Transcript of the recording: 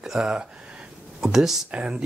this, and